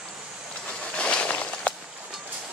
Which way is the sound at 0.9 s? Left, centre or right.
Left.